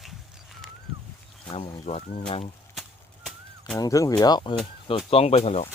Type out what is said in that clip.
หาหมองหยอดยัง ยังถึงแล้วเออโดดซ่องไปซั่นแล้ว